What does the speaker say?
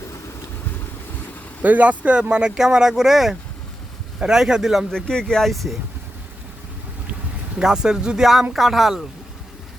তো এই যে আজকে মানে ক্যামেরা করে রাইখা দিলাম যে কে কে আইছে। গাছের যদি আম কাঁঠাল।